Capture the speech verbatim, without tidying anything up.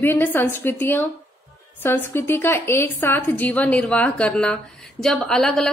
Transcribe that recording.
विभिन्न संस्कृतियों संस्कृति का एक साथ जीवन निर्वाह करना। जब अलग अलग।